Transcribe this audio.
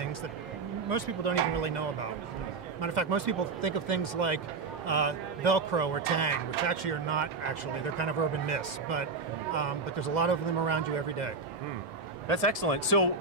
Things that most people don't even really know about. Matter of fact, most people think of things like Velcro or Taang, which actually are not actually, they're kind of urban myths, but there's a lot of them around you every day. That's excellent. So